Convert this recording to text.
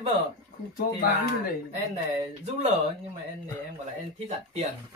Vợ không cho bán thì này. Em này giúp lỡ nhưng mà em này em gọi là em thích là tiền.